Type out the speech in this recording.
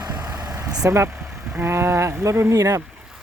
สำหรับ รถรุ่นนี้นะครับ